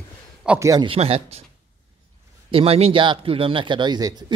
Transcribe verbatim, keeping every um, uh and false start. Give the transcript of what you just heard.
Oké, annyi is mehet. Én majd mindjárt átküldöm neked a izét.